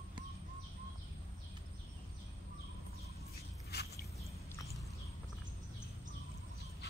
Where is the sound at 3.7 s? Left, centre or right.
Left.